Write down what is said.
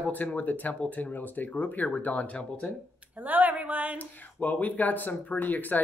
Templeton with the Templeton Real Estate Group here with Dawn Templeton. Hello, everyone. Well, we've got some pretty exciting